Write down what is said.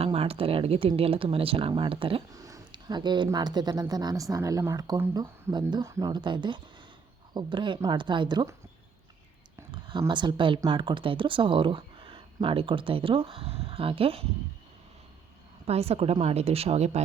ಮಾಡ್ತಾರೆ ಅಡುಗೆ ತಿಂಡಿ ಎಲ್ಲ ತುಂಬಾ ಚೆನ್ನಾಗಿ ಮಾಡ್ತಾರೆ. ಹಾಗೆ ಏನು ಮಾಡ್ತಾಯಿದ್ದಾರಂತ ನಾನು ಸ್ನಾನ ಎಲ್ಲ ಮಾಡಿಕೊಂಡು ಬಂದು ನೋಡ್ತಾಯಿದ್ದೆ. ಒಬ್ಬರೇ ಮಾಡ್ತಾಯಿದ್ರು, ಅಮ್ಮ ಸ್ವಲ್ಪ ಹೆಲ್ಪ್ ಮಾಡಿಕೊಡ್ತಾಯಿದ್ರು. ಸೊ ಅವರು ಮಾಡಿಕೊಡ್ತಾಯಿದ್ರು. ಹಾಗೆ ಪಾಯಸ ಕೂಡ ಮಾಡಿದರು, ಶಾವಿಗೆ ಪಾಯಸ.